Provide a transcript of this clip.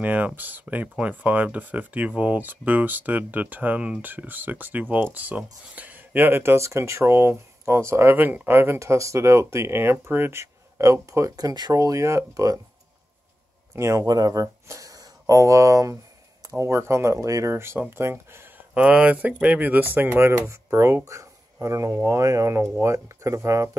Amps, 8.5 to 50 volts, boosted to 10 to 60 volts. So yeah, it does control. Also, I haven't tested out the amperage output control yet, but you know, whatever. I'll work on that later or something. I think maybe this thing might have broke. I don't know why. I don't know what could have happened.